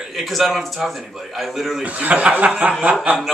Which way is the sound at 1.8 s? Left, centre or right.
Right.